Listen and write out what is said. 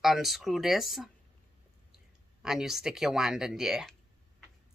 Unscrew this and you stick your wand in there.